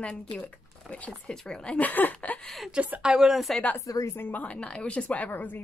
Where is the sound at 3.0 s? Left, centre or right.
Centre.